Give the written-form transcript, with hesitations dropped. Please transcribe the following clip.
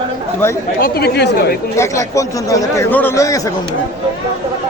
ভাই। কত বিক্রি হয়েছে ভাই? 1,55,000 টাকা। গরুটা লয়ে গেছে কম।